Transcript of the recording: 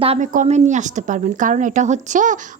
দামে কমে নিয়ে আসতে পারবেন, কারণ এটা হচ্ছে।